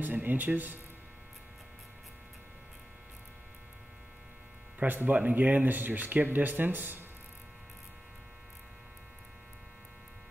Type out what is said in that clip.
In inches. Press the button again. This is your skip distance.